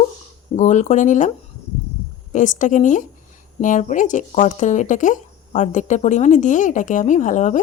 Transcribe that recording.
গোল করে নিলাম পেস্টটাকে নিয়ে। নেওয়ার পরে যে গর্তের এটাকে অর্ধেকটা পরিমাণে দিয়ে এটাকে আমি ভালোভাবে।